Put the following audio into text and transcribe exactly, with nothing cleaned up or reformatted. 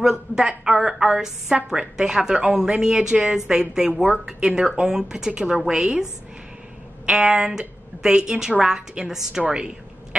that are, are separate. They have their own lineages, they, they work in their own particular ways, and they interact in the story.